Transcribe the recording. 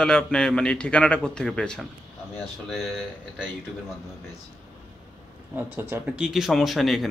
তাহলে আপনি মানে এই ঠিকানাটা কোত্থেকে পেয়েছেন? আমি আসলে এটা ইউটিউবের মাধ্যমে পেয়েছি। আচ্ছা আচ্ছা, আপনি কি কি সমস্যা নিয়ে এখানে?